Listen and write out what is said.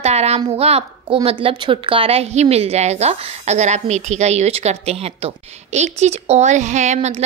आराम होगा आपको, मतलब छुटकारा ही मिल जाएगा अगर आप मेथी का यूज करते हैं तो। एक चीज़ और है, मतलब।